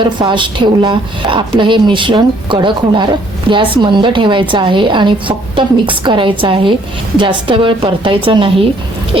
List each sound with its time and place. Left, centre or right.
0.0 s a woman's voice: centre